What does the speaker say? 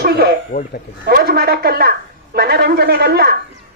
Old package. ಮೋಜು ಮಾಡಕ್ಕಲ್ಲ, ಮನರಂಜನೆಗಲ್ಲ.